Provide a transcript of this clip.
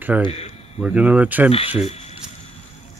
Okay, we're going to attempt it.